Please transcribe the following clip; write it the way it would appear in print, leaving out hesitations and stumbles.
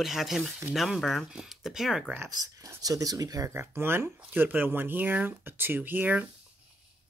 Would have him number the paragraphs. So this would be paragraph 1. He would put a 1 here, a 2 here.